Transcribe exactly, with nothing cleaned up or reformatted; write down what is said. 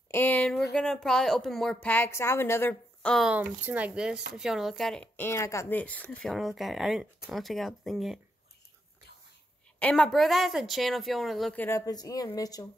And we're gonna probably open more packs. I have another um thing like this if you wanna look at it. And I got this if you wanna look at it. I didn't I don't take out the thing yet. And my brother has a channel if you wanna look it up. It's Ian Mitchell.